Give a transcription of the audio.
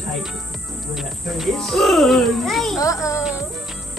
Tape where that food is. Uh-oh.